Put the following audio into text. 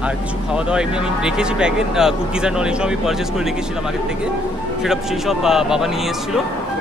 আর কিছু খাওয়া দাওয়া এমনি আমি রেখেছি packet, cookies and all এইসব আমি পারচেস করে রেখেছিলাম আগের থেকে, সেই সব বাবা নিয়ে এসেছিলো।